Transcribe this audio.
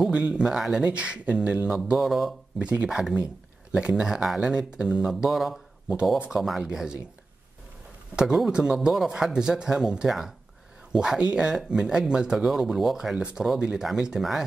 جوجل ما أعلنتش إن النضارة بتيجي بحجمين، لكنها أعلنت إن النضارة متوافقة مع الجهازين. تجربة النضارة في حد ذاتها ممتعة، وحقيقة من أجمل تجارب الواقع الافتراضي اللي اتعاملت معاها.